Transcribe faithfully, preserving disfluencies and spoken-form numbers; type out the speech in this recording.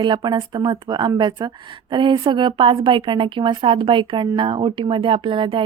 पण असतं महत्त्व आंब्याचं. तर हे सगळं पाच बायकांना किंवा सात बायकांना ओटीमध्ये आपल्याला द्यायचं.